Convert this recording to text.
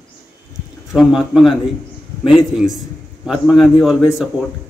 From Mahatma Gandhi, many things. Mahatma Gandhi always support.